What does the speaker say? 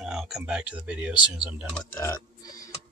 I'll come back to the video as soon as I'm done with that.